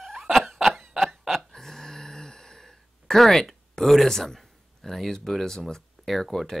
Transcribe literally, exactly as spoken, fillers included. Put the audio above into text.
Current Buddhism, and I use Buddhism with air quotations.